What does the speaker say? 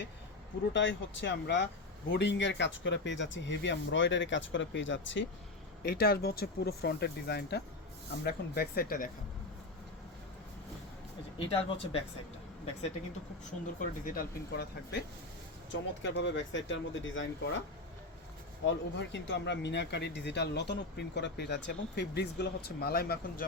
পুরোটাই হচ্ছে আমরা বোর্ডিং এর কাজ করা পেয়ে যাচ্ছি, হেভি এমব্রয়ডারি কাজ করা পেয়ে যাচ্ছি। এটা আসবে হচ্ছে পুরো ফ্রন্টের ডিজাইনটা। আমরা এখন ব্যাক সাইডটা দেখাবো। এটা আসবে হচ্ছে ব্যাক সাইডটা। ব্যাক সাইডটা কিন্তু খুব সুন্দর করে ডিজিটাল প্রিন্ট করা থাকবে, চমৎকারভাবে ব্যাক সাইডটার মধ্যে ডিজাইন করা। অল ওভার কিন্তু আমরা মিনাকারি ডিজিটাল লতানো প্রিন্ট করা পেয়ে যাচ্ছি এবং ফেব্রিক্সগুলো হচ্ছে মালাই মাখন।